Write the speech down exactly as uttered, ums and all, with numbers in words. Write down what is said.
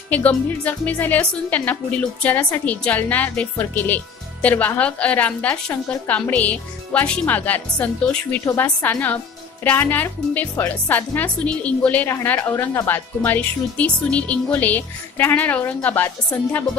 हे गंभीर जखमी झाले असून त्यांना पुढील उपचारासाठी जालना रेफर केले. तर वाहक रामदास शंकर कांबळे वाशी मागार, संतोष विठोबा सानप राहणार कुंबेफळ, साधना सुनील इंगोले राहणार औरंगाबाद, कुमारी श्रुती सुनील इंगोले राहणार औरंगाबाद, संध्या बबन.